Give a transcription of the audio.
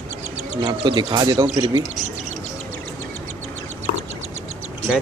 मैं आपको दिखा देता हूँ फिर भी।